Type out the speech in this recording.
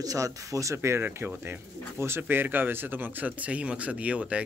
साथ poster pair रखे होते हैं। फोस्टर पेयर का वैसे तो मकसद, सही मकसद ये होता है।